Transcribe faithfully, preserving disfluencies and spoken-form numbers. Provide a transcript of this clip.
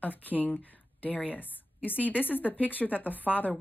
of King Darius. You see, this is the picture that the Father